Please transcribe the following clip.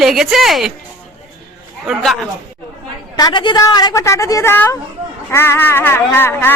লেগেছে ওর টাটা দিয়ে দাও, আরেকবার টাটা দিয়ে দাও। হ্যাঁ হ্যাঁ হ্যাঁ হ্যাঁ হ্যাঁ।